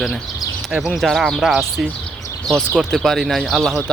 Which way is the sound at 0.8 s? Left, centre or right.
Centre.